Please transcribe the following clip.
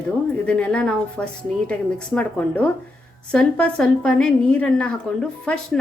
ಇದನ್ನೆಲ್ಲ ನಾವು ಫಸ್ಟ್ ನೀಟಾಗಿ ಮಿಕ್ಸ್ ಮಾಡಿಕೊಂಡು ಸ್ವಲ್ಪ ಸ್ವಲ್ಪನೇ ನೀರನ್ನು ಹಾಕ್ಕೊಂಡು ಫಸ್ಟ್.